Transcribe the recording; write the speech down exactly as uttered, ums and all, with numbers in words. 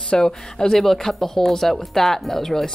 So I was able to cut the holes out with that, and that was really